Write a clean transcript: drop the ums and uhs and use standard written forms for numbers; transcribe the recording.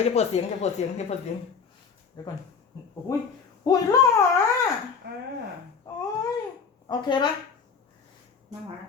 จะเปิดเสียงจะเปิดเสียงจะเปิดเสียง เดี๋ยวก่อนโอ้ยโอ้ยหล่ออ่ะ เออ โอ้ยโอเคไหม น่ารัก